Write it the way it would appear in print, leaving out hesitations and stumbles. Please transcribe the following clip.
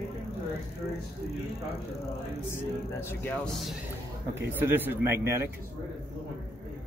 Let's see, that's your Gauss. Okay, so this is magnetic?